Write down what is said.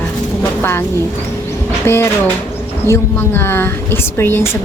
Pumapangit. Pero yung mga experience sa